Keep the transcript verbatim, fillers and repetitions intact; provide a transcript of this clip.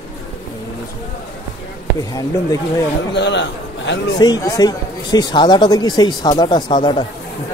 ওই হ্যান্ডলুম দেখি ভাই আমার, সেই সেই সেই সাদাটা দেখি, সেই সাদাটা সাদাটা।